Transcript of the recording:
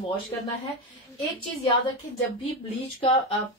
Wash करना है। एक चीज याद रखें, जब भी ब्लीच का